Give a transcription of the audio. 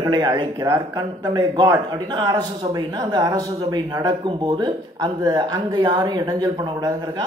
அழைக்கிறார். தன்னுடைய காட் அப்படின்னா அரச சபைன்னா அந்த அரச சபை நடக்கும்போது அந்த அங்கே யாரும் இடைஞ்சல் பண்ணக்கூடாதுங்கிறதுக்காக.